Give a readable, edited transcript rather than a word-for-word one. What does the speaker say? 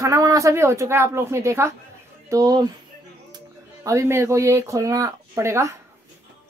खाना वाना सभी हो चुका है, आप लोग ने देखा। तो अभी मेरे को ये खोलना पड़ेगा।